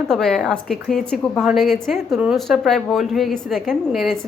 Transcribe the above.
তবে আজকে খেয়েছি, খুব ভালো লেগেছে। তো নুডলসটা প্রায় বয়েলড হয়ে গেছে, দেখেন নেড়েছে।